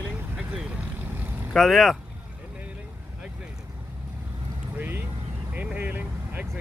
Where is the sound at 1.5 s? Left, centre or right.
Centre.